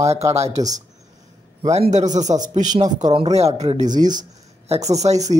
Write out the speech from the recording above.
Myocarditis. When there is a suspicion of coronary artery disease, exercise